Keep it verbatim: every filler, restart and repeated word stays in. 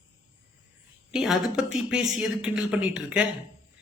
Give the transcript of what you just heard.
நீ அதை பற்றி பேசி எது கிண்டல் பண்ணிட்டு இருக்க?